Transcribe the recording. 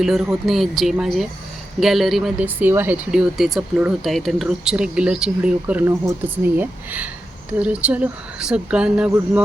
Regular होत नाही आहेत. जे माझे गॅलरीमध्ये सेव्ह आहेत व्हिडिओ, तेच अपलोड होत आहेत आणि रोजचे रेग्युलरचे व्हिडिओ करणं होतच नाही आहे. तर चलो, सगळ्यांना गुड मॉर्निंग.